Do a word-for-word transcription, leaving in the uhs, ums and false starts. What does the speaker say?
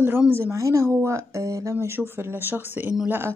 رمز معانا هو لما يشوف الشخص انه لقى.